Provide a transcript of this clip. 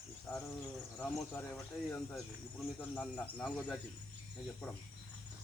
ఈ సారు రాము సార్ ఏమంటే ఇదంతా ఇది. ఇప్పుడు మీతో నాలుగో బ్యాచ్ ఇది నేను చెప్పడం.